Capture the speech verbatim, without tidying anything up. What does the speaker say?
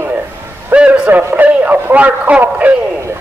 There's a pain, a part called pain.